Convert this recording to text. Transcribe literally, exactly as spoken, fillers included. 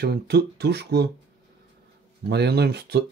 Тушку маринуем